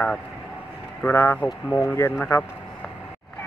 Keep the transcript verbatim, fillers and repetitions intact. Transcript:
เวลาหกโมงเย็นนะครับ